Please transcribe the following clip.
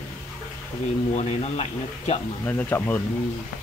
Vì mùa này nó lạnh nó chậm mà. Nên nó chậm hơn. Ừ.